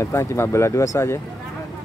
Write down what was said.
Kentang cuma belah dua saja.